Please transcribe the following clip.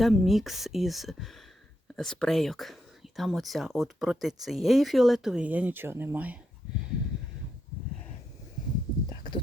Мікс із спрейок. І там оця, от проти цієї фіолетової я нічого не маю. Так, тут.